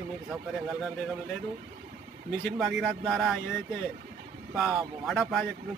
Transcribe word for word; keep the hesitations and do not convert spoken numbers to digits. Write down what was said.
నీటి సౌకర్యం కలగడం లేదు. మిషన్ భగీరథ ద్వారా ఏదైతే వాడా ప్రాజెక్టు నుంచి.